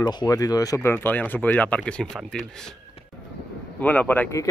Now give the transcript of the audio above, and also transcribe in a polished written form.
Los juguetes y todo eso, pero todavía no se puede ir a parques infantiles. Bueno, por aquí.